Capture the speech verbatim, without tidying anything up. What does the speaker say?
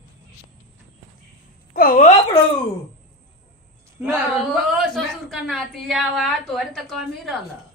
कहो बुढ़ऊ। ओ ससुर का नाती आवा, तोहरे तो कमी रहल।